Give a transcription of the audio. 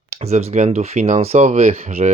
Ze względów finansowych, że